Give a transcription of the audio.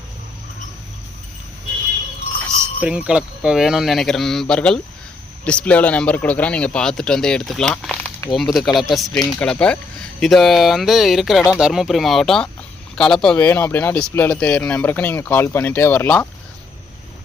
Spring கலப்பை வேணும்னு நினைக்கிற நண்பர்கள் டிஸ்பிளேவில் நம்பர் கொடுக்குறேன், நீங்கள் பார்த்துட்டு வந்து எடுத்துக்கலாம். 9 கலப்பை ஸ்ப்ரிங் கலப்பை. இதை வந்து இருக்கிற இடம் தருமபுரி மாவட்டம். கலப்பை வேணும் அப்படின்னா டிஸ்பிளேவில் தெரியிற நம்பருக்கு நீங்கள் கால் பண்ணிகிட்டே வரலாம்.